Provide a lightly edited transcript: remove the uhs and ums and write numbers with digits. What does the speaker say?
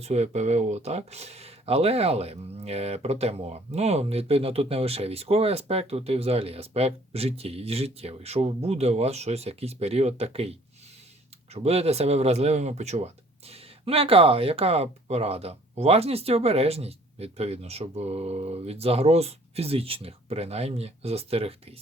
ПВО, так? Але про те мова. Ну, відповідно, тут не лише військовий аспект, тут і взагалі аспект життєвий, що буде у вас щось, якийсь період такий, що будете себе вразливими почувати. Ну, яка порада? Уважність і обережність, відповідно, щоб від загроз фізичних, принаймні, застерегтись.